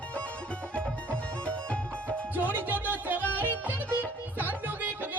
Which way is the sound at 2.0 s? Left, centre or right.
Right.